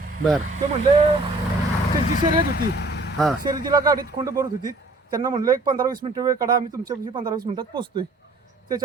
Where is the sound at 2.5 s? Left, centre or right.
Left.